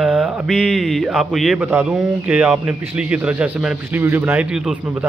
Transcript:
अभी आपको ये बता दूं कि आपने पिछली की तरह, जैसे मैंने पिछली वीडियो बनाई थी तो उसमें बताया।